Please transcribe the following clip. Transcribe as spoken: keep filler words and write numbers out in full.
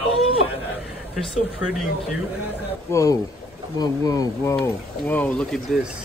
They're so pretty and cute. Whoa, whoa, whoa, whoa, whoa, look at this.